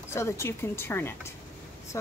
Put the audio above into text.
so that you can turn it. So